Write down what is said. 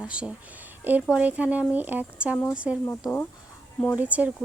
আসে। এরপর এখানে আমি 1 চামচের মতো মরিচের।